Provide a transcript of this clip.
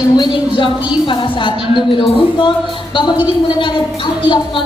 Winning jockey para sa ating numero 1. Babanggitin muna natin at i-acknowledge.